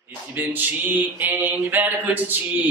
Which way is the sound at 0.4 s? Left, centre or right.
Right.